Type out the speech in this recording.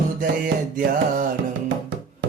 హృదయ ధ్యానం.